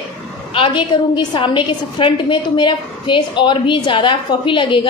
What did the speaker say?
आगे करूँगी सामने के फ्रंट में तो मेरा फेस और भी ज़्यादा फफी लगेगा।